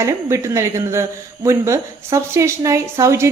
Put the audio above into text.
വിട്ടു നൽകുന്നത്. മുൻപ് സബ്സ്റ്റേഷനായി സൗജന്യ.